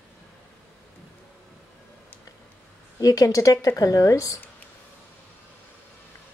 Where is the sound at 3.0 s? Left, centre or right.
Left.